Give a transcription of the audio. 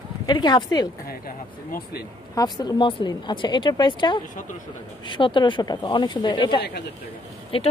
এটা কি half silk? হ্যাঁ, এটা half silk muslin. Half silk muslin. আচ্ছা, এটার প্রাইসটা 1700 টাকা। 1700 টাকা, অনেক সুন্দর। এটা 1000 টাকা। এটা।